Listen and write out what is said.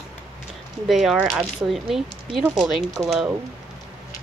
They are absolutely beautiful. They glow.